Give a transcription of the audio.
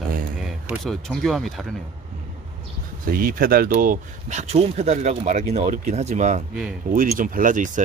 네. 예, 벌써 정교함이 다르네요. 그래서 이 페달도 막 좋은 페달이라고 말하기는 어렵긴 하지만 예. 오일이 좀 발라져 있어요.